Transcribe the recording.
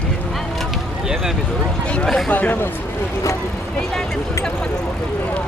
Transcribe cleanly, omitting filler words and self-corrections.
Yemem.